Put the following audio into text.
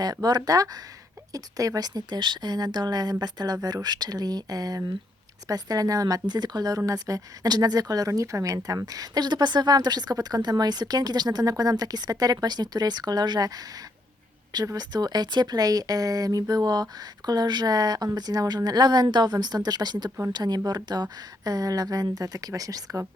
Borda. I tutaj właśnie też na dole pastelowy róż, czyli z pastele Neomat. Niestety koloru nazwy, znaczy nazwy koloru nie pamiętam. Także dopasowałam to wszystko pod kątem mojej sukienki. Też na to nakładam taki sweterek właśnie, który jest w kolorze, żeby po prostu cieplej mi było, w kolorze, on będzie nałożony lawendowym, stąd też właśnie to połączenie bordo, lawenda, takie właśnie wszystko.